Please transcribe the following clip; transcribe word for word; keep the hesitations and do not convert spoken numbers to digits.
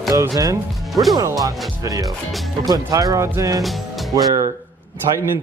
Those in. We're doing a lot in this video. We're putting tie rods in, we're tightening